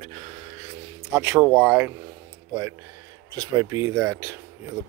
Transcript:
Not sure why, but just might be that, you know, the